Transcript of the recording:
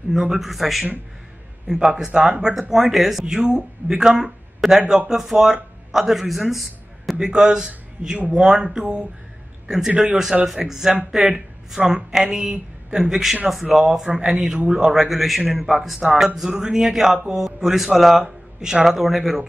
Noble profession in Pakistan, but the point is you become that doctor for other reasons because you want to consider yourself exempted from any conviction of law, from any rule or regulation in Pakistan. ज़रूरी नहीं है कि आपको police वाला इशारा तोड़ने पे रोके।